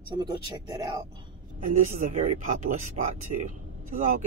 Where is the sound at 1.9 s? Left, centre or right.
Right.